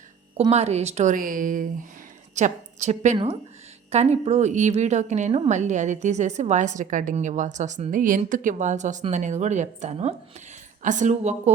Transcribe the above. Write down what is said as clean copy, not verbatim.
కుమారి story చెప్పాను. కానీ ఇప్పుడు ఈ వీడియోకి నేను మళ్ళీ అది తీసేసి వాయిస్ రికార్డింగ్ ఇవ్వాల్సి వస్తుంది. ఎందుకు ఇవ్వాల్సి వస్తుంది అనేది కూడా చెప్తాను. అసలు ఒక్కో